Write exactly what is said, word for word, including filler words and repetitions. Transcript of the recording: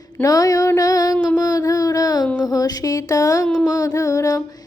নয়নাং মধুরং হসিতাং মধুরম।